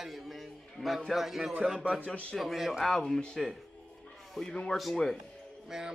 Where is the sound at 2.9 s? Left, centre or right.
Centre.